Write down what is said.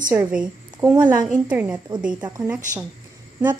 Survey kung walang internet o data connection. Not